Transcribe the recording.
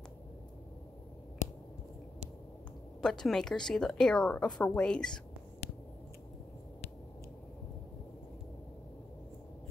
But to make her see the error of her ways.